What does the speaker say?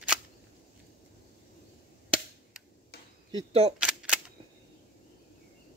ヒット。